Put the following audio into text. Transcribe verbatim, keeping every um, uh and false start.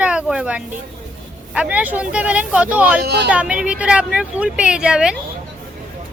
টাকা করে বান্ডিল। আপনারা শুনতে পেলেন কত অল্প দামের ভিতরে আপনার ফুল পেয়ে যাবেন।